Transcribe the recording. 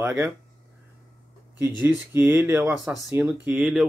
Que diz que ele é o assassino, que ele é o